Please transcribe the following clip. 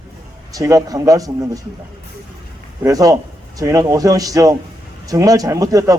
저희가 간과할 수 없는 것입니다. 그래서 저희는 오세훈 시정 정말 잘못되었다.